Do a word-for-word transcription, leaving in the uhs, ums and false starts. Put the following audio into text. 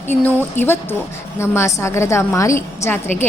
ಇನ್ನು ಇವತ್ತು ನಮ್ಮ ಸಾಗರದ ಮಾರಿ ಜಾತ್ರೆಗೆ.